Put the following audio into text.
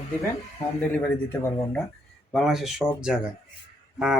দিবেন, home delivery দিতে পারবো আমরা বাংলাদেশের সব জায়গায়। আর।